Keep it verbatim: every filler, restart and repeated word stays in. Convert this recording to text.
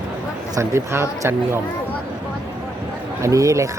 สันติภาพจันง่อม อันนี้เลขา